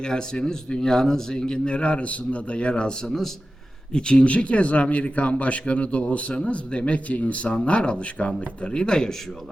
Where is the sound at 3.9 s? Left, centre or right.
Centre.